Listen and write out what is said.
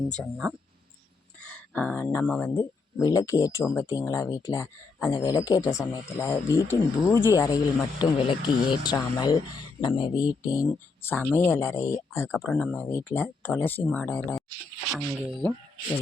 சொன்னால், நம்ம வந்து விளக்கு ஏற்றுவோம் பார்த்தீங்களா வீட்டில். அந்த விளக்கேற்ற சமயத்தில் வீட்டின் பூஜை அறையில் மட்டும் விளக்கு ஏற்றாமல் நம்ம வீட்டின் சமையலறை, அதுக்கப்புறம் நம்ம வீட்டில் துளசி மாடம் அங்கேயும்.